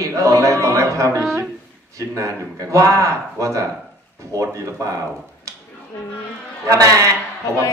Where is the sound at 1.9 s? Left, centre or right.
Right.